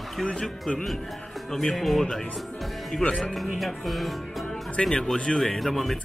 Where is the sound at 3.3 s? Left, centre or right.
Centre.